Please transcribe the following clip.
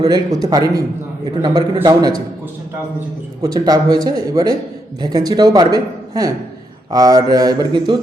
Result করতে পারেনি, একটু নাম্বার কিন্তু ডাউন আছে। কোশ্চেন টাফ হয়েছে প্রচুর। কোশ্চেন টাফ হয়েছে। এবারে ভ্যাকেন্সিটাও বাড়বে, হ্যাঁ। আর এবার কিন্তু।